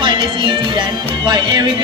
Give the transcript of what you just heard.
Find this easy then. Right, here we go.